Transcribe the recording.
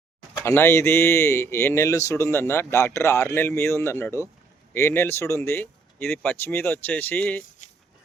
అన్న ఇది ఏ నెలలు సుడుందన్న? డాక్టర్ 6 నెలల మీద ఉందన్నాడు. 7 నెలలు సుడుంది. ఇది పచ్చి మీద వచ్చేసి.